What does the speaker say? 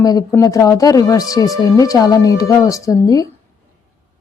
మెదుపుకున్న తర్వాత రివర్స్ చేసేయండి, చాలా నీట్గా వస్తుంది.